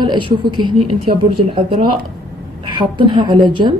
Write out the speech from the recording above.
أشوفك هني أنت يا برج العذراء حاطنها على جنب.